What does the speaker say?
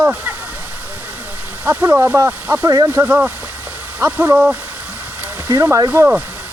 앞으로 와봐. 앞으로 헤엄쳐서. 앞으로. 뒤로 말고.